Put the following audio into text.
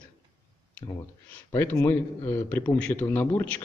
Вот. Поэтому мы при помощи этого наборчика